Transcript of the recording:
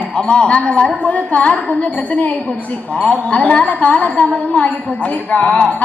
ஆமா. நாங்க வரும்போது கார் கொஞ்சம் பிரச்சனை ஆகி போச்சு. அதனால காலதாமதமும் ஆகி போச்சு.